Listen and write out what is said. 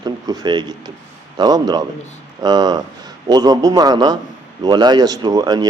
Kufe'ye gittim. Tamamdır abi. Ha. O zaman bu mana ve la yasluhu en.